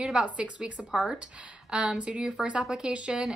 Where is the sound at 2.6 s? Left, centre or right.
Right.